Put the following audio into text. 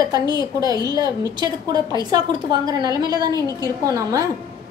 தண்ணியை கூட இல்லை, மிச்சத்துக்கு கூட பைசா கொடுத்து வாங்குற நிலமையில தானே இன்னைக்கு இருக்கோம் நாம.